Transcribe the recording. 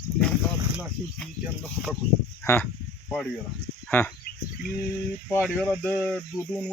त्यांना पुन्हा शेवटी त्यांना होता पाडव्याला. की पाडव्याला दर 2.